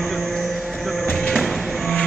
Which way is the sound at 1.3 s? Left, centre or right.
Centre.